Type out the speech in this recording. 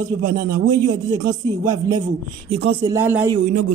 Newspaper now, na when Yul Edochie come see him wife level, e come say lie lie o, e no go.